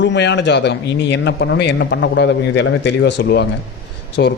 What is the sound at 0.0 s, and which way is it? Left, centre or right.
A man's voice, left.